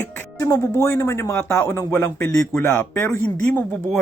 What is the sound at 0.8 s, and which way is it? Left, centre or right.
A man's voice, left.